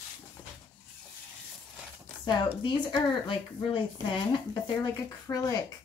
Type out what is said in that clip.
So these are like really thin, but they're like acrylic.